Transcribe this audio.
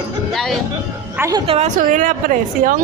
Ya ves. Ay, se te va a subir la presión.